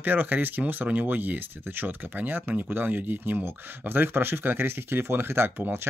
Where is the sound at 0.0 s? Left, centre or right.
Right.